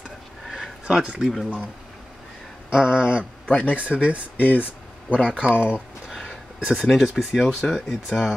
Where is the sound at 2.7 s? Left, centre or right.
Centre.